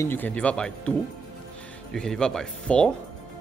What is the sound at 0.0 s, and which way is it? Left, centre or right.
Speech, centre.